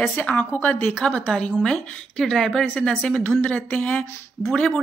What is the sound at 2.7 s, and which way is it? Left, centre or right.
Speech, left.